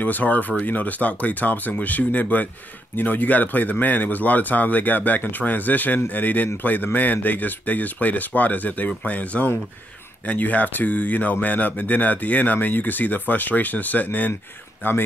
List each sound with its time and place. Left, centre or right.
0.0 s speech: left